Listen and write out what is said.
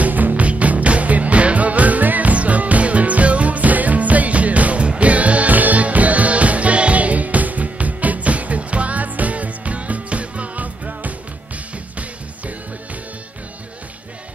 It don't get better than this. I'm feeling so sensational. Good, good day. It's even twice as good tomorrow. It's been a super good, good, good day.